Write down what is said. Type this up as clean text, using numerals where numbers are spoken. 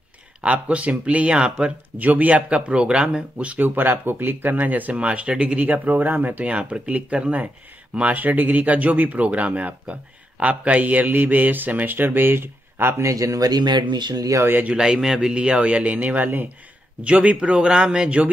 आपको सिंपली यहाँ पर जो भी आपका प्रोग्राम है उसके ऊपर आपको क्लिक करना है। जैसे मास्टर डिग्री का प्रोग्राम है तो यहाँ पर क्लिक करना है। मास्टर डिग्री का जो भी प्रोग्राम है आपका yearly based, semester based, आपने जनवरी में एडमिशन लिया हो या जुलाई में अभी लिया हो या लेने वाले हैं, जो भी प्रोग्राम है, जो भी।